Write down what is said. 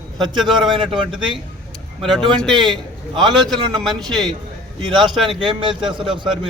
సత్యదూరమైనటువంటిది. మరి అటువంటి ఆలోచనలు ఉన్న మనిషి ఈ రాష్ట్రానికి ఏం మేలు చేస్తాడో ఒకసారి.